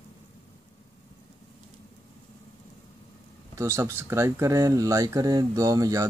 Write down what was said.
तो सब्सक्राइब करें, लाइक करें, दुआ में याद।